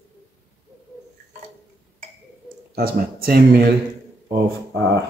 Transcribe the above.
That's my 10 ml of